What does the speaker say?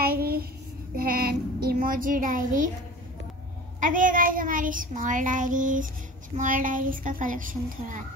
Diary, then emoji diary. अब ये guys हमारी small diaries. Small diaries का कलेक्शन थोड़ा।